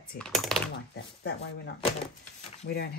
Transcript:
That's it. I like that. That way we don't